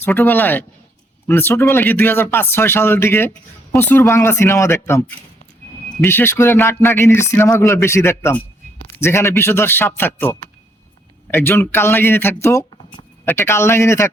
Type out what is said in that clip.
ছোটবেলায়, মানে ছোটবেলায় কি 2005-6 সালের দিকে প্রচুর বাংলা সিনেমা দেখতাম। বিশেষ করে নাগ নাগিনীর সিনেমাগুলো বেশি দেখতাম, যেখানে বিষধর সাপ থাকতো, একজন কালনাগিনী থাকতো, একটা কালনাগিনী থাকতো।